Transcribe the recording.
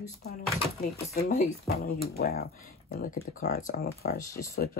You spying on something, somebody spying on you. Wow. And look at the cards. All the cards just flip.